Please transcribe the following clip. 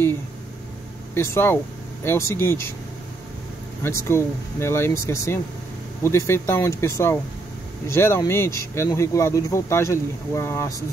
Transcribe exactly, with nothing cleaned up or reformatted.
Pessoal, é o seguinte, antes que eu, né, lá ia me esquecendo, o defeito tá onde, pessoal? Geralmente é no regulador de voltagem ali, as